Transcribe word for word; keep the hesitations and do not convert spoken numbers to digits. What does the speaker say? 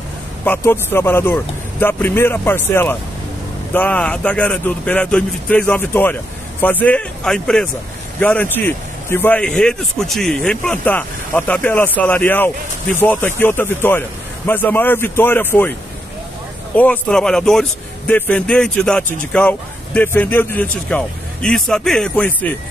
Para todos os trabalhadores, da primeira parcela da, da, do, do P L dois mil e vinte e três é uma vitória. Fazer a empresa garantir que vai rediscutir, reimplantar a tabela salarial de volta aqui, outra vitória. Mas a maior vitória foi os trabalhadores defender a entidade sindical, defender o direito sindical e saber reconhecer.